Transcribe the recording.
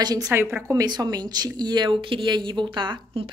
A gente saiu pra comer somente e eu queria ir e voltar com o